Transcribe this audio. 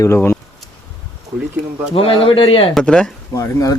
இவ்வளோ குளிக்கணும். சும்மா எங்க போயிட்டு வரியா? வருங்காலத்துல.